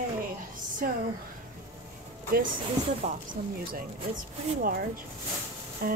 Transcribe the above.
Okay, so this is the box I'm using. It's pretty large.